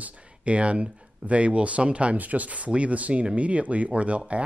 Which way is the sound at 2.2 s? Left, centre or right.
Right.